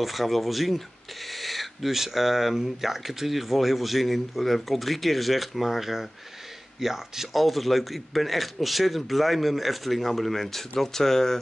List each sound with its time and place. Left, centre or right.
0.0 s speech: centre